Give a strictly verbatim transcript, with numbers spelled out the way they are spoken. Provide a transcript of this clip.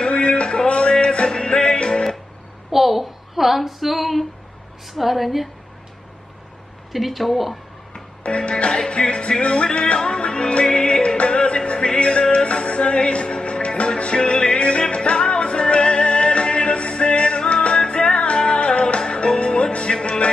Do you call his name? Wow, langsung suaranya jadi cowok. Like you do when you're with me? Does it feel the same? Would you leave if I was ready to settle down? Or would you play?